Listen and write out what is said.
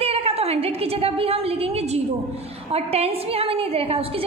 दे रखा तो 100 की जगह भी हम लिखेंगे 0, और टेंस भी हमें नहीं दे रखा उसकी।